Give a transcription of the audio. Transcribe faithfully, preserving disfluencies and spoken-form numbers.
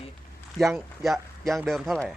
ยางยางยางเดิมเท่าไหร่